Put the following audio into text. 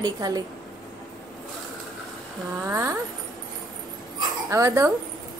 ખાલી. હા, આવા દઉં.